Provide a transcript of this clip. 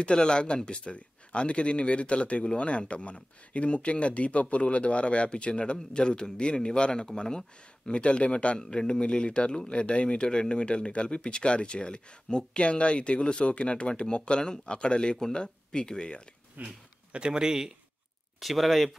వెరితలలాగా కనిపిస్తుంది. అందుకే దీన్ని వెరితల తెగులు అని అంటాం మనం. ఇది ముఖ్యంగా దీప పురుగుల ద్వారా వ్యాప్తి చెందడం జరుగుతుంది. దీని నివారణకు మనము మిథైల్ డెమెటాన్ 2 మిల్లీలీటర్లు లేదా డైమీటర్ 2 మీటర్లని కలిపి పిచికారీ చేయాలి. ముఖ్యంగా ఈ తెగులు సోకినటువంటి మొక్కలను అక్కడ లేకుండా పీకివేయాలి. అయితే మరి చివరగా.